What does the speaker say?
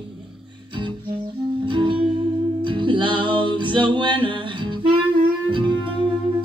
Love's a winner.